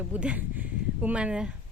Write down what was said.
Буде у мене.